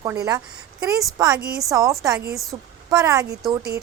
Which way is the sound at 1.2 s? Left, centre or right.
Centre.